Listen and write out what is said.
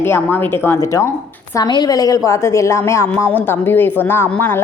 அம்மா வீட்டுக்கு வந்துட்டோம். சமையல் வேலைகள் பார்த்தது எல்லாமே அம்மாவும் தம்பி ஒய்ஃபும் தான். அம்மா நல்லா.